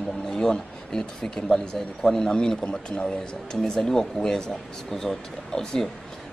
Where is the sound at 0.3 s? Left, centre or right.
Centre.